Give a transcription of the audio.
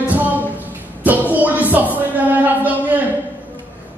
Tongue to cool the suffering that I have down here.